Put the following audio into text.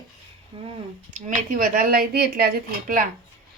મેથી વધારે લાવી હતી એટલે આજે થેપલા.